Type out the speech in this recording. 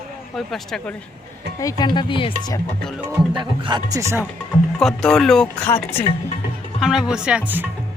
ওই পাশটা করে এইখানটা দিয়ে এসছি। আর কত লোক দেখো খাচ্ছে সব, কত লোক খাচ্ছে, আমরা বসে আছি।